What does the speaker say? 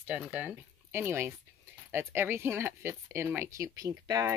Stun gun. Anyways, that's everything that fits in my cute pink bag.